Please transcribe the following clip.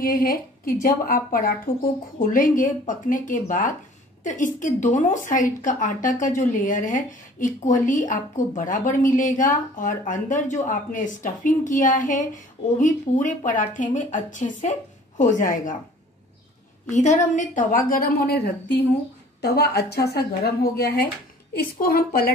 ये है कि जब आप पराठों को खोलेंगे पकने के बाद तो इसके दोनों साइड का आटा का जो लेयर है इक्वली आपको बराबर मिलेगा और अंदर जो आपने स्टफिंग किया है वो भी पूरे पराठे में अच्छे से हो जाएगा। इधर हमने तवा गरम होने रख दी हूँ। तवा अच्छा सा गरम हो गया है, इसको हम पलट।